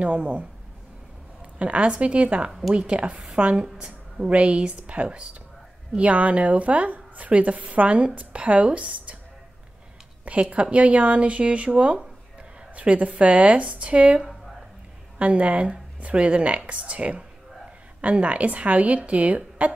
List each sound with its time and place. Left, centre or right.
0.0 s a woman's voice: right
1.6 s a woman's voice: right
10.5 s a woman's voice: right